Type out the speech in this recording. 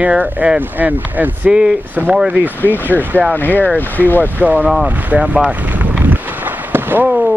Here and see some more of these features down here and see what's going on. Stand by. Oh.